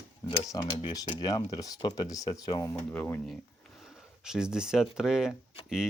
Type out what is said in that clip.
де найбільший діаметр в 157 двигуні. 63 і